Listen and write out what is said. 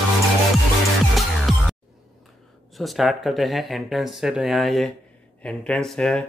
So start करते हैं entrance से। तो यहाँ ये एंट्रेंस है।